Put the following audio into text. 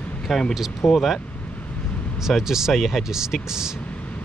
Okay, and we just pour that. So just say you had your sticks.